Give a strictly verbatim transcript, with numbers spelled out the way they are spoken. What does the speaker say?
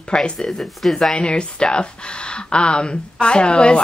Prices. It's designer stuff. Um, so I was